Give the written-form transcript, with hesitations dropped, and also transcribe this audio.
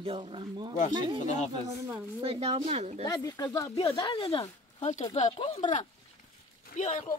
ببخشید، خدا حافظ. سلامت. بی قضا بیا در دادم. حال تو قوم برم. بیا.